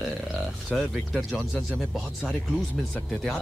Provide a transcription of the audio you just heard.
Sir, Victor Johnson से हमें बहुत सारे क्लूज मिल सकते थे। आप।